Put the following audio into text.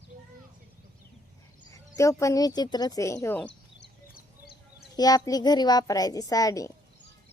तो पण विचित्रच आहे. हो, ही आपली घरी वापरायची साडी.